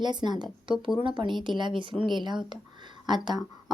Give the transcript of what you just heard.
आपल्याच नादात तो पूर्णपणे तिला विसरून गेला होता. आता.